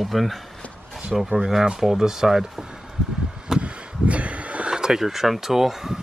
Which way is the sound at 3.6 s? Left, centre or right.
Right.